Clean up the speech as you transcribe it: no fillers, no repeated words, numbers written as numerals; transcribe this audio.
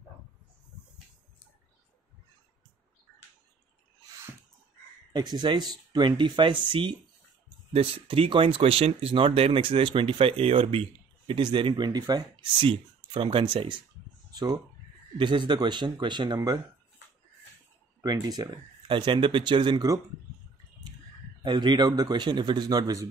Exercise 25C, this 3 coins question is not there in exercise 25A or B. It is there in 25C from Concise. So this is the question, question number 27. I'll send the pictures in group. I'll read out the question if it is not visible.